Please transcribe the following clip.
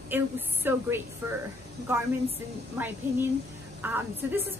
It was so great for garments, in my opinion. So this is